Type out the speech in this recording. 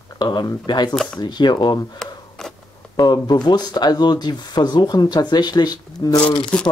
Wie heißt es hier, bewusst. Also die versuchen tatsächlich eine super